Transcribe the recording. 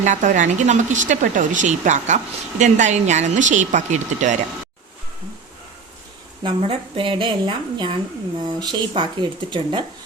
അല്ലാത്തവരാണെങ്കിൽ നമുക്ക് ഇഷ്ടപ്പെട്ട ഒരു ഷേപ്പാക്കാം. ഇതെന്തായാലും ഞാനൊന്ന് ഷേപ്പാക്കി എടുത്തിട്ട് വരാം. നമ്മുടെ പേടയെല്ലാം ഞാൻ ഷേപ്പാക്കി എടുത്തിട്ടുണ്ട്.